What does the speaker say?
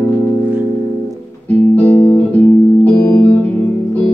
(no speech)